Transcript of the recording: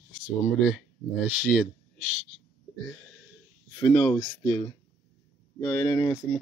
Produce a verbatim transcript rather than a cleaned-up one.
So I'm there in the shade. For now still. Yo, you don't know some.